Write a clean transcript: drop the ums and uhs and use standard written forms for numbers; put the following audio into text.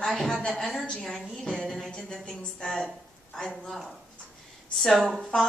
I had the energy I needed, and I did the things that I loved. So.